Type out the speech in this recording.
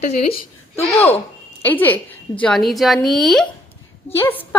একটা জিনিস তবু এই যে Johnny Johnny yes.